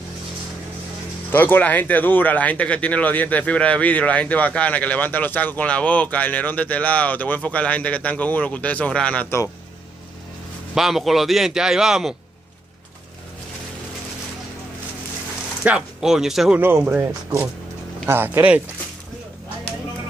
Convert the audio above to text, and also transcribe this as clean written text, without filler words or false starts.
Estoy con la gente dura, la gente que tiene los dientes de fibra de vidrio, la gente bacana que levanta los sacos con la boca, el Nerón de este lado. Te voy a enfocar a la gente que están con uno, que ustedes son ranas todos. Vamos con los dientes, ahí vamos. Ya, coño, ese es un nombre. Ah, creo.